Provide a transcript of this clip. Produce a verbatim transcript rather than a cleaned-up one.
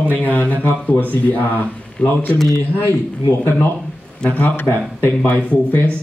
ในงานนะครับตัว ซี บี อาร์ เราจะมีให้หมวกกันน็อกนะครับแบบเต็มใบ full face.